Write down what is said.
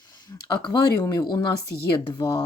Акваріумів у нас є два.